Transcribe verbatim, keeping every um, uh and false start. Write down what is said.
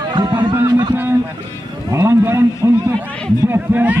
Rupa-rupanya Mitra, pelanggaran untuk Joko.